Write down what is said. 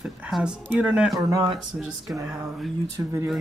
If it has internet or not, so I'm just gonna have a YouTube video.